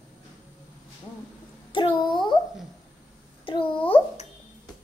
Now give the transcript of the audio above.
Through. Through.